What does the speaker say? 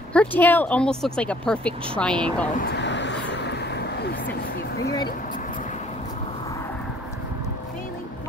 Her tail almost looks like a perfect triangle. You're so cute. Are you ready? Bailey.